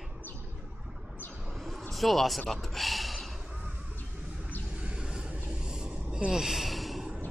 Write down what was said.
今日は汗かく。